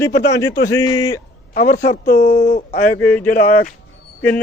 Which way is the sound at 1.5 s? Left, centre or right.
Left.